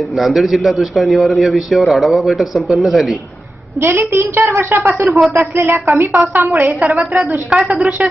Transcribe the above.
नांदेड जिल्हा दुष्काळ निवारण या विषयावर आढावा बैठक संपन्न झाली. गेली 3-4 वर्षापासून होत असलेल्या कमी पावसामुळे सर्वत्र दुष्काळ सदृश.